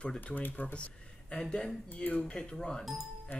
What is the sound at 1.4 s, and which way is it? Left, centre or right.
Speech, centre.